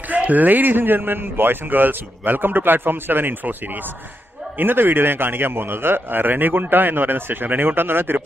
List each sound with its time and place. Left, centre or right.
0.1 s a man's voice: right